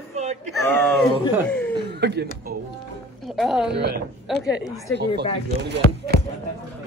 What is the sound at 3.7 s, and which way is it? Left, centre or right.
Speech, right.